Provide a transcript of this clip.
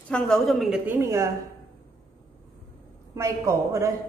Sang dấu cho mình để tí mình may cổ vào đây.